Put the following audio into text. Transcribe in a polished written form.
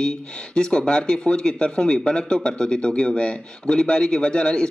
जिसको भारतीय फौज की तरफों भी बनकतो परतो दितो गयो है। गोलीबारी की वजह इस।